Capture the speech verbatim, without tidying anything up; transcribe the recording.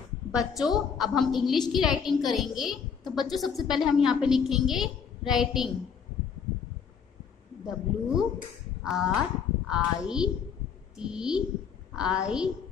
बच्चों, अब हम इंग्लिश की राइटिंग करेंगे। तो बच्चों, सबसे पहले हम यहाँ पे लिखेंगे writing, W R I T I.